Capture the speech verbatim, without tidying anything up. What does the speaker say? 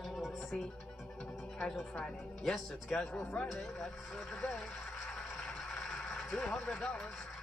Go with C, Casual Friday. Yes, it's Casual Friday. That's uh, the day. two hundred dollars.